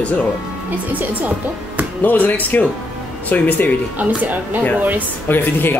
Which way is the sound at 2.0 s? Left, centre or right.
Left.